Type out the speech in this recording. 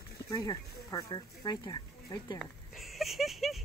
Right here, Parker. Right there. Right there.